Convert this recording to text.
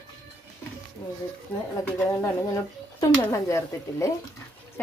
ഇളക്കി കൊണ്ടാണ് ഞാൻ ഒട്ടും വെള്ളം ചേർത്തിട്ടില്ലേ.